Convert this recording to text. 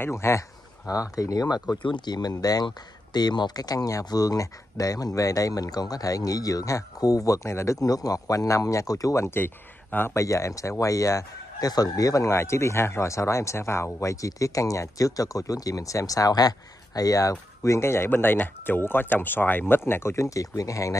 Luôn ha. Đó, thì nếu mà cô chú anh chị mình đang tìm một cái căn nhà vườn nè, để mình về đây mình còn có thể nghỉ dưỡng ha. Khu vực này là đất nước ngọt quanh năm nha cô chú anh chị. Đó, bây giờ em sẽ quay cái phần phía bên ngoài trước đi ha, rồi sau đó em sẽ vào quay chi tiết căn nhà trước cho cô chú anh chị mình xem sau ha. Thì nguyên cái dãy bên đây nè, chủ có trồng xoài mít nè cô chú anh chị, nguyên cái hàng này.